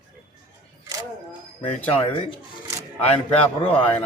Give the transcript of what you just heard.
మేము ఇచ్చాము. ఇది ఆయన పేపరు, ఆయన.